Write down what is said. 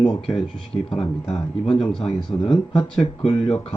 주목해 주시기 바랍니다. 이번 영상에서는 하체 근력